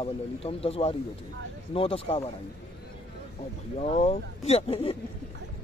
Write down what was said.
ले ली तो हम 10 बार ही गए थे, 9-10 का बार आई। और भैया।